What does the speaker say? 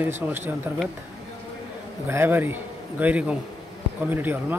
समष्टि अन्तर्गत घायाबारी गैरी गाउँ कम्युनिटी हलमा।